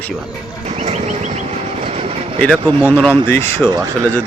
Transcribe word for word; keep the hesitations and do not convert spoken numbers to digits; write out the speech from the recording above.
বেশি ভালো। এটা খুব মনোরম দৃশ্য আসলে। যদি।